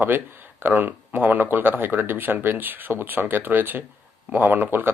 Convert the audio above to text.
হবে, কারণ মহামান্য কলকাতা হাইকোর্টের ডিভিশন বেঞ্চ সবুজ সংকেত রয়েছে। মহামান্য কলকাতা।